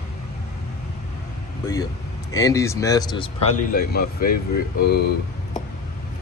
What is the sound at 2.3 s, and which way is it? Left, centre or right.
Speech, centre.